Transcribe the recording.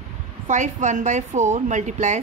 5 1 by 4 multiply.